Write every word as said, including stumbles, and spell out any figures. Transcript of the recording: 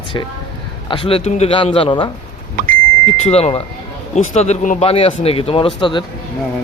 আছে। আসলে তুমি তো গান জানো না, কিচ্ছু জানো না। উস্তাদের কোনো বাণী আছে নাকি তোমার উস্তাদের? না।